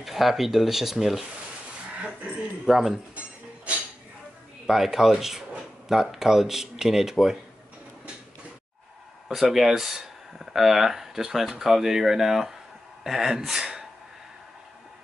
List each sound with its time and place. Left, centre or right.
0.0 s speech: centre
2.0 s speech: right
2.6 s speech: centre
4.6 s speech: centre
9.3 s speech: centre